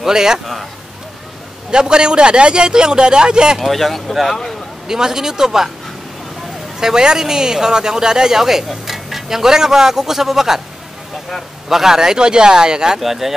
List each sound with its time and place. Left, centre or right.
0.0 s speech: centre
1.7 s a man's voice: right
3.5 s speech: centre
4.8 s speech: centre
6.8 s speech: centre
11.7 s a man's voice: centre
13.0 s speech: centre